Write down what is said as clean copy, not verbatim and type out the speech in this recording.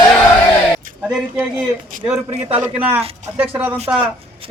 ಅದೇ ರೀತಿಯಾಗಿ ದೇವರಹಿಪ್ಪರಗಿ ತಾಲೂಕಿನ ಅಧ್ಯಕ್ಷರಾದಂಥ.